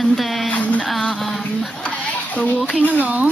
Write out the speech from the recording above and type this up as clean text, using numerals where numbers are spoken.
And then we're walking along.